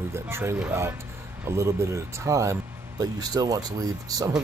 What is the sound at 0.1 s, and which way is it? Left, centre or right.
Speech, centre.